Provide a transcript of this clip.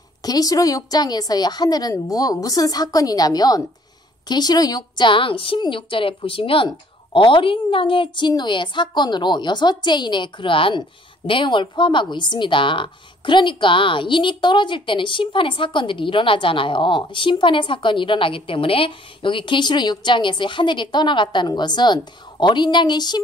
계시록 6장에서의 하늘은 무슨 사건이냐면 계시록 6장 16절에 보시면 어린 양의 진노의 사건으로 여섯째 인의 그러한 내용을 포함하고 있습니다. 그러니까 인이 떨어질 때는 심판의 사건들이 일어나잖아요. 심판의 사건이 일어나기 때문에 여기 계시록 6장에서 하늘이 떠나갔다는 것은 어린 양의